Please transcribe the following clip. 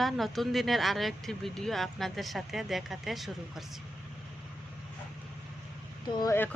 নতুন দিনের আরও একটি ভিডিও আপনাদের সাথে দেখাতে শুরু করছি। তো এখন।